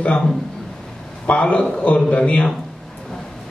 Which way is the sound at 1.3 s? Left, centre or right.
Left.